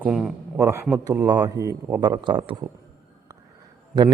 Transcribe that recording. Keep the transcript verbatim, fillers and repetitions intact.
வரஹ்மத்துல்லாஹி வபரகாத்துஹு.